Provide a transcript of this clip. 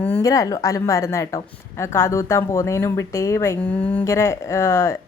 ഭയങ്കര അലുമ്പായിരുന്നു കേട്ടോ. കാതുകുത്താൻ പോകുന്നതിന് മുമ്പിട്ടേ ഭയങ്കര.